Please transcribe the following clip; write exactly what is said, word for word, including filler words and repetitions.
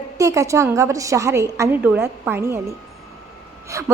प्रत्येकाच्या अंगावर शहारे आणि डोळ्यात पाणी आले.